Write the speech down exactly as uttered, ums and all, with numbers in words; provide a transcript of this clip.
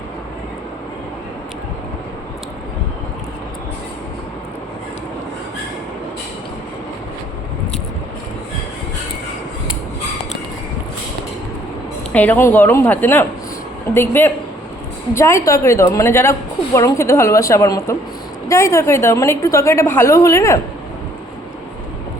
এরকম গরম ভাতে না দেখবে যাই তরকারি দাও, মানে যারা খুব গরম খেতে ভালোবাসে আমার মতো, যাই তরকারি দাও, মানে একটু তরকারিটা ভালো হলে না।